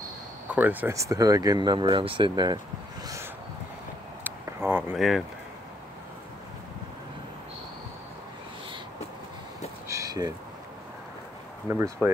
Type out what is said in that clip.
Of course, that's the fucking number I'm sitting at. Oh, man. Shit. Numbers play.